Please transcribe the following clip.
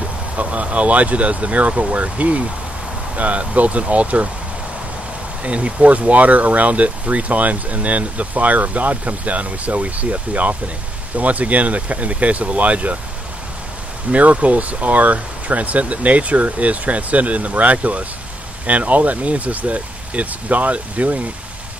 Elijah does the miracle where he builds an altar and he pours water around it 3 times, and then the fire of God comes down, and so we see a theophany. So once again, in the case of Elijah, miracles are transcendent. Nature is transcendent in the miraculous, and all that means is that it's God doing